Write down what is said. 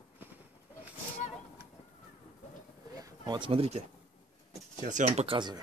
Вот, смотрите. Сейчас я вам показываю.